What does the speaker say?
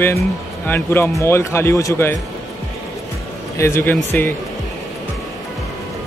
And पूरा mall खाली हो चुका है, as you can see.